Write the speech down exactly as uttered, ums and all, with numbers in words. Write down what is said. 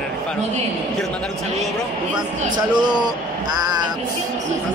Rifaron. ¿Quieres mandar un saludo, bro? Un, un saludo a mi familia.